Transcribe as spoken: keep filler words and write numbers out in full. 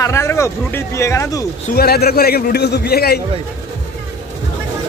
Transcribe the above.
मारना है तेरे को, फ्रूटी पिएगा ना तू, शुगर है तेरे को, लेकिन फ्रूटी तो तू पिएगा ही।